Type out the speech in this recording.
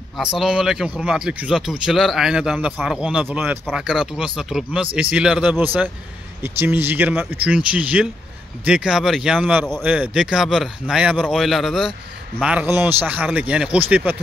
Assalomu alaykum, hurmatli kuzatuvchilar. Ayni damda Farg'ona viloyat prokuraturasida turibmiz. Esinglarda bo'lsa, 2023-yil dekabr, yanvar, dekabr, noyabr oylarida Marg'ilon shaharlik, ya'ni Qo'shtepa.